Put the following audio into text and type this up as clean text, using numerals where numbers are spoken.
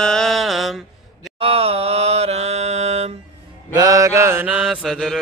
गगनसदृ।